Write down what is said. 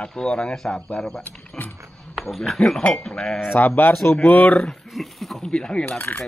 Aku orangnya sabar, Pak. Kau bilangin oplet. Sabar subur. Kau bilangin aku kayak